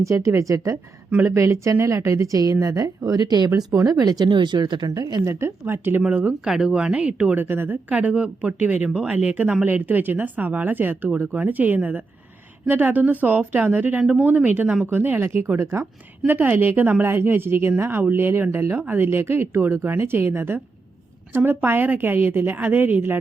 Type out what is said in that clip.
ചട്ടി വെച്ചിട്ട് നമ്മൾ വെളിച്ചെണ്ണയിലാട്ടോ ഇത് ചെയ്യുന്നത്. ഒരു ടേബിൾ സ്പൂണ് വെളിച്ചെണ്ണ ഒഴിച്ചു കൊടുത്തിട്ടുണ്ട്. എന്നിട്ട് വറ്റൽമുളകും കടുകുമാണ് ഇട്ട് കൊടുക്കുന്നത്. കടുക് പൊട്ടി വരുമ്പോൾ അതിലേക്ക് നമ്മൾ എടുത്ത് വെച്ചിരുന്ന സവാള ചേർത്ത് കൊടുക്കുകയാണ് ചെയ്യുന്നത്. എന്നിട്ട് അതൊന്ന് സോഫ്റ്റ് ആവുന്ന ഒരു 2-3 മിനിറ്റ് നമുക്കൊന്ന് ഇളക്കി കൊടുക്കാം. എന്നിട്ട് അതിലേക്ക് നമ്മൾ അരിഞ്ഞു വെച്ചിരിക്കുന്ന ആ ഉള്ളിയില ഉണ്ടല്ലോ, അതിലേക്ക് ഇട്ട് കൊടുക്കുകയാണ് ചെയ്യുന്നത്. നമ്മൾ പയറൊക്കെ അരിയത്തില്ലേ, അതേ രീതിയിലാണ്.